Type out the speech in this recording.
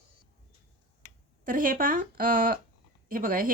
तर हे पहा, हे बघा, हे.